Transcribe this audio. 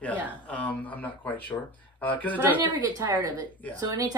Yeah. I'm not quite sure. But I never get tired of it. Yeah. So anytime.